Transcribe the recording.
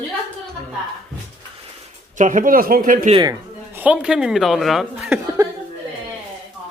자, 해보자, 홈캠핑. 홈캠입니다, 오늘은. 네.